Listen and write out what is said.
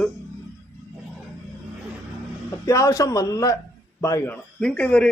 അത്യാവശ്യം നല്ല ബാഗാണ്. നിങ്ങൾക്ക് ഇതൊരു